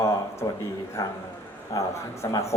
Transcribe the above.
สวัสดีทาง สมาคม